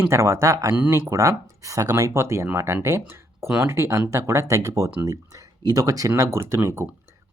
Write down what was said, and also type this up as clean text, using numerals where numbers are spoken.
తర్వాత అన్నీ కూడా సగమైపోతాయి అన్నమాట. అంటే క్వాంటిటీ అంతా కూడా తగ్గిపోతుంది. ఇదొక చిన్న గుర్తు మీకు.